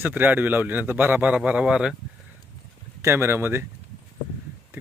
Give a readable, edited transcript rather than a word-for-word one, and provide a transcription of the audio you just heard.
छत्री आडवी लावली, नाही तर भरा भरा भरा वारं कॅमेऱ्यामध्ये.